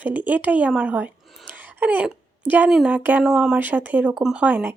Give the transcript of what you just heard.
ফেলি, এটাই আমার হয়। মানে জানি না কেন আমার সাথে এরকম হয় না।